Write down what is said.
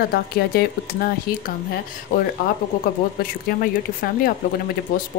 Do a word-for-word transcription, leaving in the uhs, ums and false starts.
अदा किया जाए उतना ही कम है। और आप लोगों का बहुत बहुत शुक्रिया, मैं यूट्यूब फैमिली, आप लोगों ने मुझे बहुत सपोर्ट।